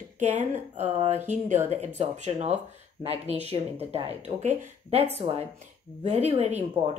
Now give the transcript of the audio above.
can hinder the absorption of magnesium in the diet. Okay, that's why very, very important.